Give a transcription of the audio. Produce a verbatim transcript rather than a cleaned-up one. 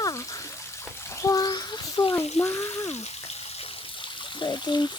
ว้าวสวยมาก สวยจริง